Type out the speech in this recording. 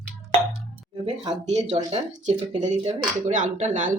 এভাবে হাত দিয়ে জলটা চেপে ফেলে দিতে হবে, এতে করে আলুটা লাল।